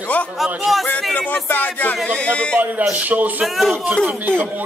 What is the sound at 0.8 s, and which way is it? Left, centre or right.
Speech, left.